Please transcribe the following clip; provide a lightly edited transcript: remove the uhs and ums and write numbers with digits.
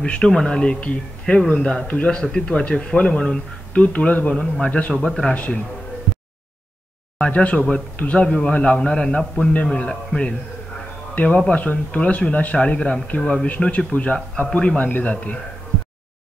विष्णू म्हणाले की, हे वृंदा, तुझ्या सतीत्वाचे फल म्हणून तू तुळस बनून माझ्यासोबत राहशील. माझ्यासोबत तुझा विवाह लावणाऱ्यांना पुण्य मिळेल. तेव्हापासून तुळसविना शाळीग्राम किंवा विष्णूची पूजा अपुरी मानली जाते.